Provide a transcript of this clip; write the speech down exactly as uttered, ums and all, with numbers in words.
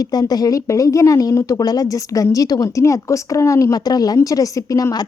ಅಂತ ಹೇಳಿ ಬೆಳಿಗ್ಗೆ ನಾನು ಏನು ತೊಗೊಳಲ್ಲ, ಜಸ್ಟ್ ಗಂಜಿ ತೊಗೊತೀನಿ. ಅದಕ್ಕೋಸ್ಕರ ನಾನು ನಿಮ್ಮ ಹತ್ರ ಲಂಚ್ ರೆಸಿಪಿನ ಮಾತ್ರ.